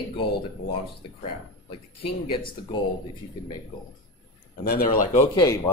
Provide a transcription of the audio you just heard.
Gold, it belongs to the crown. Like the king gets the gold if you can make gold. And then they were like, okay, well,